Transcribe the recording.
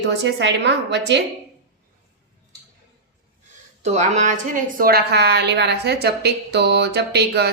લીધો છે સાઈડમાં વચ્ચે. તો આમાં છે ને સોળાખા લેવાના છે ચપટીક, તો ચપટીક.